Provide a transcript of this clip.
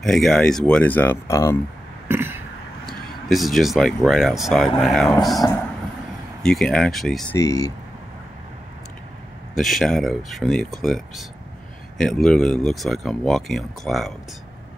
Hey guys, what is up? This is just like right outside my house. You can actually see the shadows from the eclipse. It literally looks like I'm walking on clouds.